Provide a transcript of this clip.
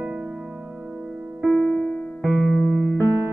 (no speech)